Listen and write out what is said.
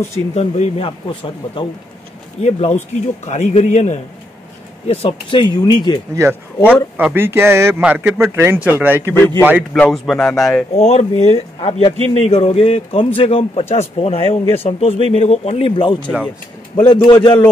चिंतन भाई, मैं आपको सच बताऊं, ये ब्लाउज की जो कारीगरी है ना, ये सबसे यूनिक है। यस, और अभी क्या है, मार्केट में ट्रेंड चल रहा है कि भाई व्हाइट ब्लाउज बनाना है। और आप यकीन नहीं करोगे, कम से कम 50 फोन आए होंगे, संतोष भाई मेरे को ओनली ब्लाउज चाहिए, भले 2000 लो।